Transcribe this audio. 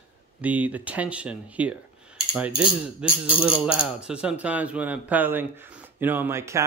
The tension here, right? This is a little loud. So sometimes when I'm pedaling, you know, on my